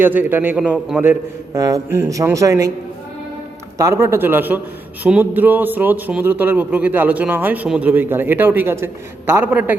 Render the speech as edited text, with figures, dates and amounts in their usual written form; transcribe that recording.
আছে, এটা নিয়ে কোনো আমাদের সংশয় নেই। তারপর একটা চলে আসো, সমুদ্র স্রোত সমুদ্রতলের ভূপ্রকৃতি আলোচনা হয় সমুদ্র বিজ্ঞানে, এটাও ঠিক আছে। তারপর একটা।